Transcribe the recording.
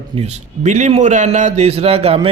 News. બિલીમોરાના દેસરા ગામે.